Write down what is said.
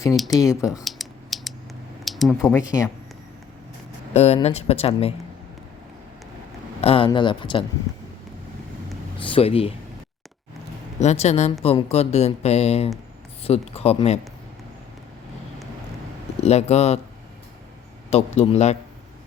Infinity หรือเปล่า มันผมไม่แคบ เออ นั่นใช่พระจันทร์ไหม นั่นแหละพระจันทร์ สวยดี หลังจากนั้นผมก็เดินไปสุดขอบ map แล้วก็ตกหลุมรัก